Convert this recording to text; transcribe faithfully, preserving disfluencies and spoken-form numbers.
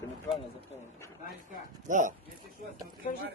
Неправильно заповнено. Да.